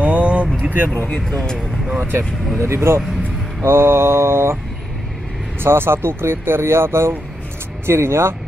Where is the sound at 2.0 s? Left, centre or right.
Right.